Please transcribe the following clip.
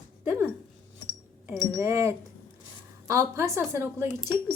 Değil mi? Evet. Alparslan, sen okula gidecek misin?